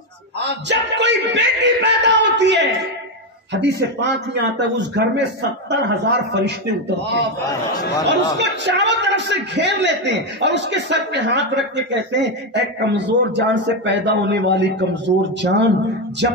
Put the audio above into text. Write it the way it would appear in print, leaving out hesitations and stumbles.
जब कोई बेटी पैदा होती है, हदीस पाक में आता है, उस घर में 70,000 फरिश्ते उतरते हैं और उसको चारों तरफ से घेर लेते हैं और उसके सर पे हाथ रख के कहते हैं, ए कमजोर जान से पैदा होने वाली कमजोर जान, जब।